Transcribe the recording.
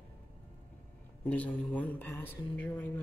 There's only one passenger right now.